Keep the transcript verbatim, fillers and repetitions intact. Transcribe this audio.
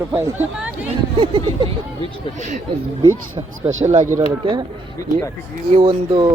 ರೂಪಾಯಿ. Beach special ಆಗಿರೋದಕ್ಕೆ ಈ- ಈ ಒಂದು.